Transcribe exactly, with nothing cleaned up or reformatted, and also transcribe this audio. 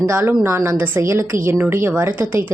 இருந்தாலும் நான் அந்த செயலுக்கு என்னுடைய வருத்தத்தை.